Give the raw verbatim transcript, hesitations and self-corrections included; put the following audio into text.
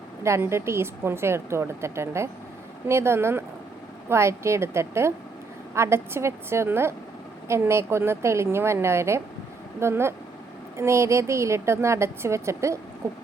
രണ്ട് ടീസ്പൂൺ ചേർത്ത് കൊടുത്തിട്ടുണ്ട്. ഇനി ഇതൊന്ന് വഴറ്റിയെടുത്തിട്ട് അടച്ച് വെച്ചൊന്ന് എണ്ണയൊക്കെ തെളിഞ്ഞ് വന്നവരെ ഇതൊന്ന് നേരിയ തീയിലിട്ടൊന്ന് അടച്ച് വെച്ചിട്ട് കുക്ക്.